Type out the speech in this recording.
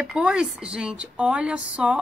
Depois, gente, olha só.